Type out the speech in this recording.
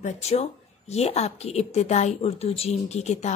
बच्चों, ये आपकी इब्तिदाई उर्दू जीम की किताब।